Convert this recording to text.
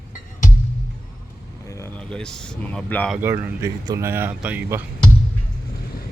Ayan na guys, mga vlogger nandito na yata iba.